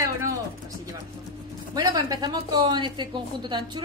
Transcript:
O no? Pues sí, lleva razón. Bueno, pues empezamos con este conjunto tan chulo.